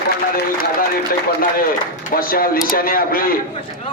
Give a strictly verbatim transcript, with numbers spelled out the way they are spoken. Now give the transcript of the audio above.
पडणारे, एक हजार एकटे पडणारे मशाल निशाणी आपली.